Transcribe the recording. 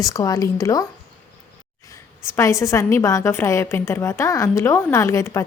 వేసుకోవాలి. ఇందులో స్పైసెస్ అన్నీ బాగా ఫ్రై అయిపోయిన తర్వాత అందులో 4-5.